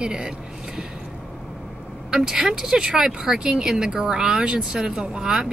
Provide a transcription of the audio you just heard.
Hit it. I'm tempted to try parking in the garage instead of the lot.